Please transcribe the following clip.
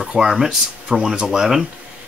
Requirements for Windows 11.